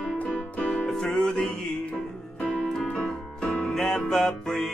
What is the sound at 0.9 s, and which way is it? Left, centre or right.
Music, centre.